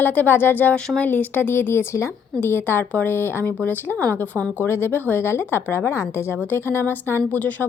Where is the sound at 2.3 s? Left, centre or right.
Left.